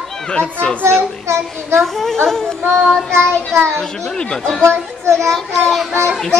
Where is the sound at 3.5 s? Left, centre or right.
Right.